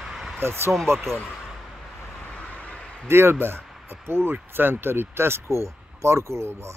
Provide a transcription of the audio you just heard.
Tehát szombaton délbe a Pólus Centeri Tesco parkolóba.